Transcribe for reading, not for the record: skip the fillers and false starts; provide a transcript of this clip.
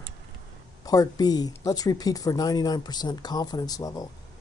Part B, let's repeat for 99% confidence level.